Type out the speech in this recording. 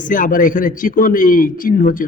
আবার এখানে চিকন এই চিহ্ন।